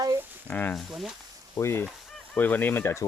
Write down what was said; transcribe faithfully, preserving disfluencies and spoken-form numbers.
อ่า ตัวเนี้ย ปุ๋ยปุ๋ยวันนี้มันจะช่